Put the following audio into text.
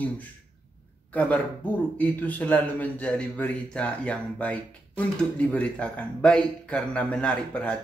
News. Kabar buruk itu selalu menjadi berita yang baik untuk diberitakan. Baik karena menarik perhatian.